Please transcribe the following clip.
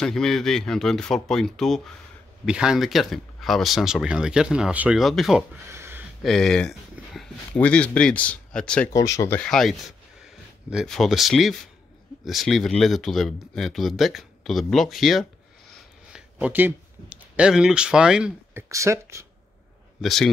Humidity and 24.2 behind the curtain. Have a sensor behind the curtain, I've showed you that before. With this bridge, I check also the height for the sleeve related to the deck, to the block here. Okay, everything looks fine except the ceiling.